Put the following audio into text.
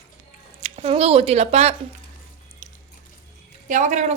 ಹಂಗೆ ಗೊತ್ತಿಲ್ಲಪ್ಪ. ಯಾವಾಗ?